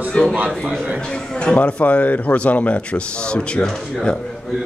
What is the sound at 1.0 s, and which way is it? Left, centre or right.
A man's voice, centre.